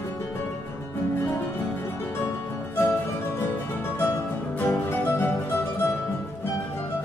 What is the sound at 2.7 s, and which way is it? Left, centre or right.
Music, left.